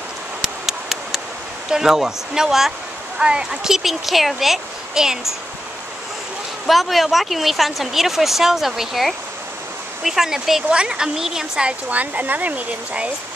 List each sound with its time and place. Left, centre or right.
0.4 s a sound: centre
1.7 s a woman's voice: centre
6.6 s a woman's voice: centre
11.9 s speech: right